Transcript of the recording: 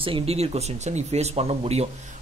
Interior கொஸ்டின்ஸை நீ face பண்ண முடியும்.